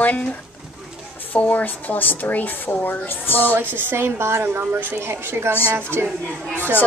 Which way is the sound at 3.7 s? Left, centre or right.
Right.